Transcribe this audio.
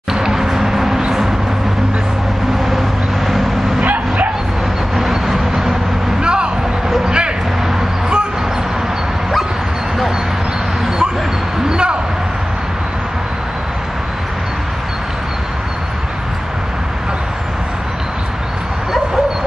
No! Hey! Foot! No. Foot! No!